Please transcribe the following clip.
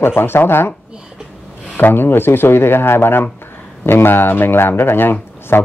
Là khoảng 6 tháng. Còn những người xui xui thì cả 2-3 năm. Nhưng mà mình làm rất là nhanh. Sau.